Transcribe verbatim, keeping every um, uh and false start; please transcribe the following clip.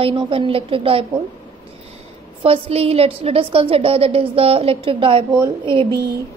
Of an electric dipole. Firstly, let's let us consider that is the electric dipole A B.